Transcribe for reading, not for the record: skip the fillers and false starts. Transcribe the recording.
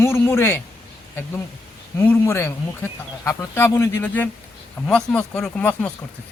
মুড়মুড়ে, একদম মুড়মুড়ে, মুখে আপনার চাবুনি দিলে যে মসমস করে, মসমস করতেছে।